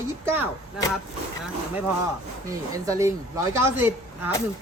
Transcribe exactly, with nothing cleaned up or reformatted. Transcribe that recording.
ยี่สิบเก้า นะครับนะยังไม่พอ นี่เอ็นสลิง ร้อยเก้าสิบ นะครับ